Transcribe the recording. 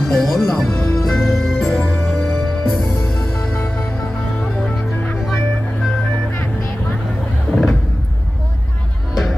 หมอลำ